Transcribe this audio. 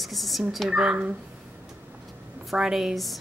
Because it seemed to have been Friday's.